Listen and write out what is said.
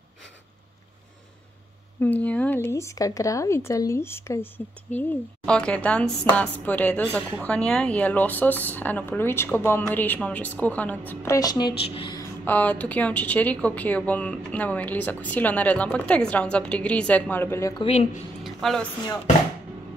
Ja, Liska, kravica, Liska si ti. Ok, danes na sporedu za kuhanje je losos, eno polovičko bom, riž imam že skuhan od prejšnjič. Tukaj imam čičeriko, ki jo bom, ne bom je glih za kosilo naredila, ampak tako zraven za prigrizek, malo beljakovin. Malo sem jo.